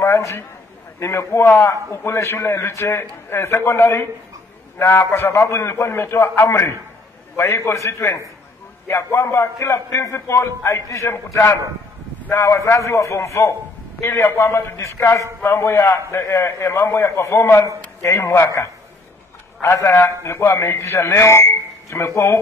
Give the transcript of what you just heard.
Manji, nimekuwa kule shule Luche Secondary, na kwa sababu nilikuwa nimetoa amri kwa hii constituency ya kwamba kila principal aitishe mkutano na wazazi wa form 4 ili ya kwamba tu discuss mambo ya performance ya hii mwaka. Sasa nilikuwa ameitisha leo, tumekuwa.